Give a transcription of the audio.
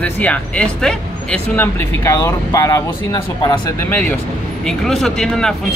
Decía, este es un amplificador para bocinas o para set de medios. Incluso tiene una función.